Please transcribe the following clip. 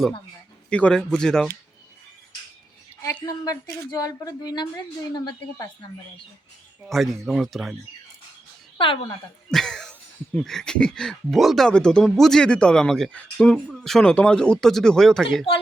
Number. কি করে বুঝিয়ে দাও। 1 নাম্বার থেকে জল পড়ে 2 নম্বরে, 2 নাম্বার থেকে 5 নম্বরে আসে। হয়নি, তোমার উত্তর হয়নি। পারবো না তাহলে। কি বলতে হবে তো, তুমি বুঝিয়ে দিতে হবে আমাকে। তুমি শোনো, তোমার উত্তর যদি হয়েও থাকে।